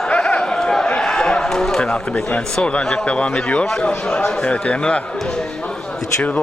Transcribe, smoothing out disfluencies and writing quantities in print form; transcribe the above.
Penaltı beklentisi orada ancak devam ediyor. Evet, Emrah içeri doğru.